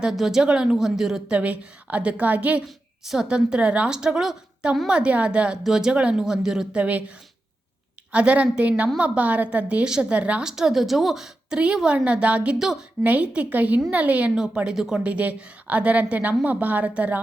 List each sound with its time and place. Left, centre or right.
0.0 s a woman's voice: centre
1.4 s a woman's voice: centre
8.1 s a woman's voice: centre
12.5 s a woman's voice: centre
13.0 s a woman's voice: right
15.0 s a woman's voice: centre